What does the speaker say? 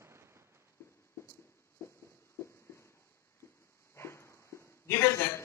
Given that.